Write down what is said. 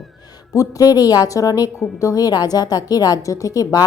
পুত্রের এই আচরণে ক্ষুব্ধ হয়ে রাজা তাকে রাজ্য থেকে বার